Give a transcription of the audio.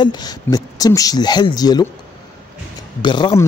ما تمش الحل ديالو بالرغم.